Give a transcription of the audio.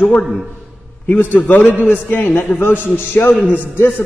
Jordan. He was devoted to his game. That devotion showed in his discipline.